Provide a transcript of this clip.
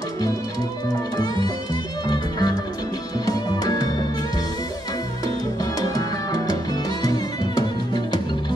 (no speech)